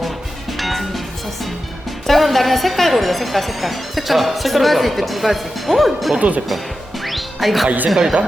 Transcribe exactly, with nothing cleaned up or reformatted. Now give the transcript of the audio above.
무섭습니다. 자, 그럼 나는 색깔 고르자. 색깔, 색깔. 색깔 자, 색깔을 두 가지 있대, 두 가지. 어, 어떤 색깔? 아, 이거. 아, 이 색깔이다?